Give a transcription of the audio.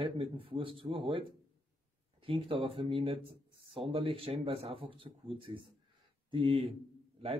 Mit dem Fuß zuhält. Klingt aber für mich nicht sonderlich schön, weil es einfach zu kurz ist. Die Leute